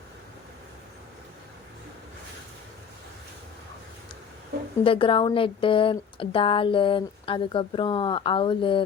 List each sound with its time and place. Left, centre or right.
4.8 s speech: centre